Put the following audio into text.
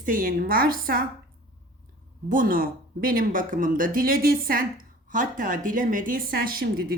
İsteğin varsa bunu benim bakımımda dilediysen, hatta dilemediysen şimdi.